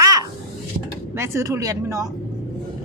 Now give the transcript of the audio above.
แวะซื้อทุเรียนพี่น้อง